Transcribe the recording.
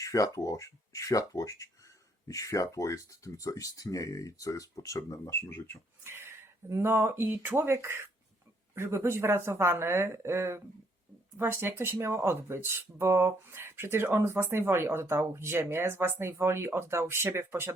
Światłość i światło jest tym, co istnieje i co jest potrzebne w naszym życiu. No i człowiek, żeby być wyratowany, właśnie jak to się miało odbyć, bo przecież on z własnej woli oddał ziemię, z własnej woli oddał siebie w posiadanie.